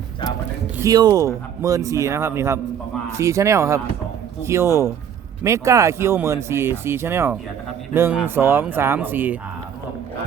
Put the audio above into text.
คิว14,000นะครับนี่ครับ4 channel ครับ คิวเมกาคิว14,000 4 channel 1 2 3 4